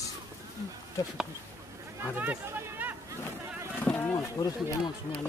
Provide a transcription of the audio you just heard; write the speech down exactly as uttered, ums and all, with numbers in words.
হ্যাঁ, দেখ, এমন করিস না, এমন সময়।